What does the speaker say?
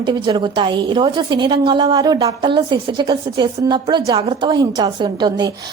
జరుగుతాయి. ఈ రోజు సినీ రంగంలో వారు డాక్టర్లు శస్త్రచికిత్స చేస్తున్నప్పుడు జాగ్రత్త వహించాల్సి ఉంటుంది.